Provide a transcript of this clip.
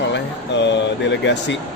Oleh delegasi.